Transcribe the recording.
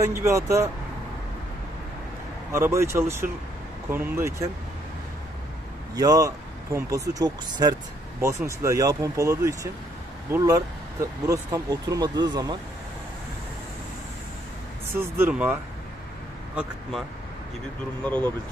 Herhangi bir hata, arabayı çalışır konumdayken yağ pompası çok sert basınçla yağ pompaladığı için burası tam oturmadığı zaman sızdırma, akıtma gibi durumlar olabilir.